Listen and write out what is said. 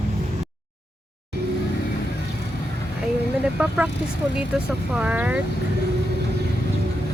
Ayun, may nagpa-practice po dito sa park.